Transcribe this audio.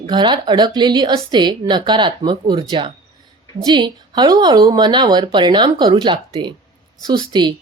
घरात अडकलेली असते नकारात्मक ऊर्जा, जी हळूहळू मनावर परिणाम करू लागते. सुस्ती.